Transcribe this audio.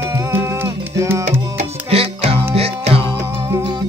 Jawus.